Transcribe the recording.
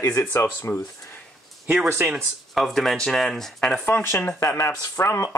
Is itself smooth. Here we're saying it's of dimension n, and a function that maps from